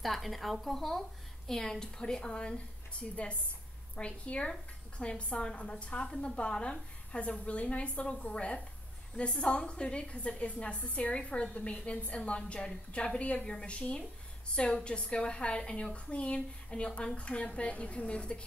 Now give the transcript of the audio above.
That in alcohol and put it on to this right here. It clamps on the top and the bottom, has a really nice little grip. And this is all included because it is necessary for the maintenance and longevity of your machine. So just go ahead and you'll clean and you'll unclamp it. You can move the